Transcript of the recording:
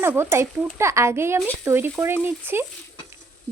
বানাবো, তাই পুরটা আগেই আমি তৈরি করে নিচ্ছি।